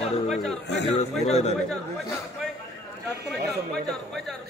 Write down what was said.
3 దినాలు.